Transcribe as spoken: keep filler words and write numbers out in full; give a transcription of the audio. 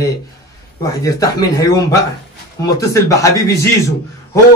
الواحد يرتاح منها يوم بقى. اما اتصل بحبيبي زيزو هو.